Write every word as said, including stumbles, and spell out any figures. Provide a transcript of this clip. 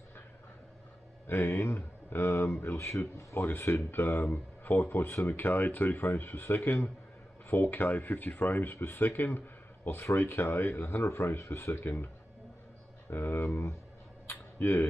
And um, it'll shoot, like I said, um, five point seven K, thirty frames per second, four K, fifty frames per second, or three K at a hundred frames per second. Um, yeah.